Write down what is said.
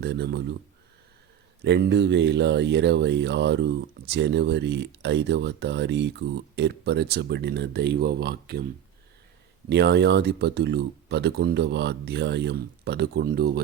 వందనములు. 2026 జనవరి 5వ తారీఖు ఏర్పరచబడిన దైవవాక్యం న్యాయాధిపతులు 11వ అధ్యాయం 11వ.